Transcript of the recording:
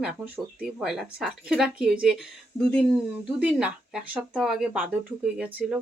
এখন সত্যিই ভয় লাগছে, আটকে রাখি। ওই যে দুদিন না এক সপ্তাহ আগে বাঁদর ঢুকে গেছিলো।